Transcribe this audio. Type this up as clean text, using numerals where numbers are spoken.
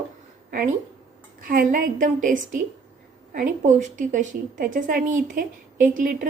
आणि खायला एकदम टेस्टी आणि पौष्टिक अशी. त्याच्यासाठी मी इथे 1 लिटर.